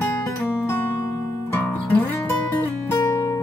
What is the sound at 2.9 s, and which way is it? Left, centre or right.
Music, left.